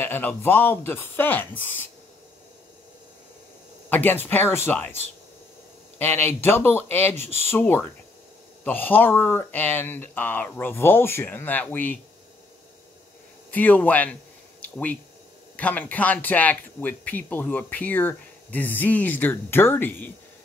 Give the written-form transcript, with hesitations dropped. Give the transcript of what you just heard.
An evolved defense against parasites and a double-edged sword. The horror and revulsion that we feel when we come in contact with people who appear diseased or dirty.